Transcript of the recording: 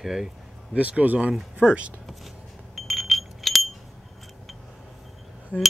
Okay, this goes on first.